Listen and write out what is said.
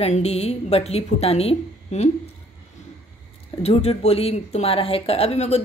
रंडी बटली फुटानी, झूठ झूठ बोली तुम्हारा है। अभी मेरे को।